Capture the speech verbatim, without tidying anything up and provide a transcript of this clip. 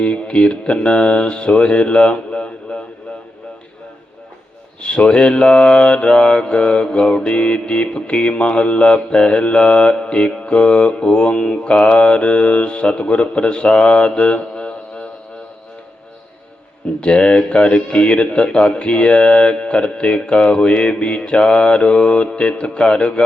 ਕੀਰਤਨ ਸੋਹਿਲਾ। ਸੋਹਿਲਾ ਰਾਗ ਗੌੜੀ ਦੀਪਕੀ ਮਹੱਲਾ ਪਹਿਲਾ। ਇੱਕ ਓੰਕਾਰ ਸਤਿਗੁਰ ਪ੍ਰਸਾਦ। ਜੈ ਕਰ ਕੀਰਤ ਆਖੀਐ ਕਰਤੇ ਕਾ ਹੋਏ ਵਿਚਾਰ, ਤਿਤ ਘਰ।